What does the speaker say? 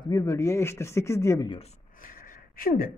1 bölü y eşittir 8 diyebiliyoruz. Şimdi.